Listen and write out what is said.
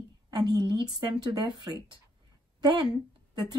and he leads them to their fate. Then the